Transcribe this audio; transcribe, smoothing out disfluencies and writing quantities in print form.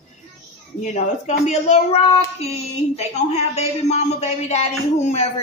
You know, it's going to be a little rocky. They going to have baby mama, baby daddy, whomever.